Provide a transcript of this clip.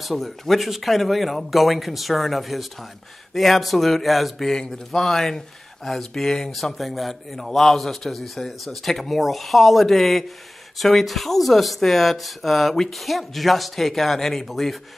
Absolute, which was kind of a going concern of his time. The absolute as being the divine, as being something that allows us to, as he says, take a moral holiday. So he tells us that we can't just take on any belief.